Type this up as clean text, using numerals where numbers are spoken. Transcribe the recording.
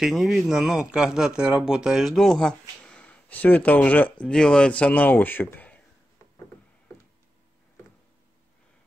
Не видно, но когда ты работаешь долго, все это уже делается на ощупь.